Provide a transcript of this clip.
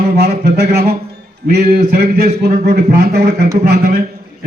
బాగా పెద్ద గ్రామం. మీరు సెలెక్ట్ చేసుకున్నటువంటి ప్రాంతం కూడా కరెక్ట్ ప్రాంతమే.